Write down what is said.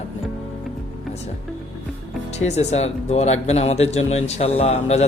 আপনি। আচ্ছা ঠিক আছে স্যার, দোয়া রাখবেন আমাদের জন্য ইনশাল্লাহ আমরা।